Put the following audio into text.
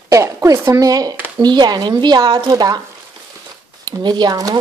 E questo a me mi viene inviato da, vediamo,